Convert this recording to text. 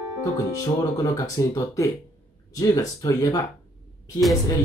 特に小6の学生にとって10月といえば PSLE。